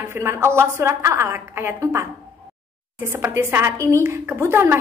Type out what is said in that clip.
Firman Allah surat Al-Alaq ayat 4. Seperti saat ini, kebutuhan